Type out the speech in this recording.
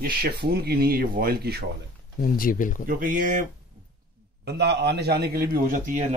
ये शिफून की नहीं है, ये वॉयल की शॉल है। जी बिल्कुल, क्योंकि ये बंदा आने जाने के लिए भी हो जाती है।